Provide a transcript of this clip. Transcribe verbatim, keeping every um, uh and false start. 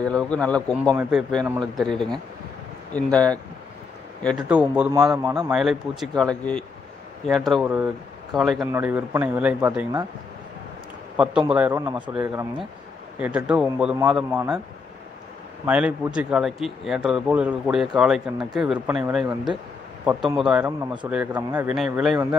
அளவுக்கு நல்ல கொம்பமைப்பு இப்போயே நம்மளுக்கு தெரியுதுங்க. இந்த எட்டு டு ஒம்பது மாதமான மயிலை பூச்சிக்காளைக்கு ஏற்ற ஒரு காளைக்கண்ணுடைய விற்பனை விலை பார்த்திங்கன்னா பத்தொம்பதாயிரரூவா நம்ம சொல்லியிருக்கிறோமுங்க. எட்டு டு ஒம்பது மாதமான மயிலை பூச்சிக்காளைக்கு ஏற்றது போல் இருக்கக்கூடிய காளைக்கண்ணுக்கு விற்பனை விலை வந்து பத்தொம்பதாயிரம் நம்ம சொல்லியிருக்கிறோமுங்க. வினை விலை வந்து.